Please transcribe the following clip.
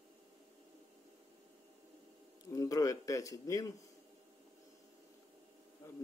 Android 5.1.